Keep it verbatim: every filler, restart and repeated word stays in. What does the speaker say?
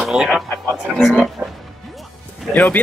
Roll. You know, being